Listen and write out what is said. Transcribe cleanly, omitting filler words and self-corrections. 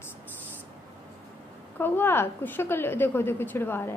कौआ कुछ शक्ल देखो देखो छुड़वा रहा है।